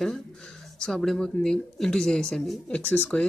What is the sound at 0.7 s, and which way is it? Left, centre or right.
Speech, centre.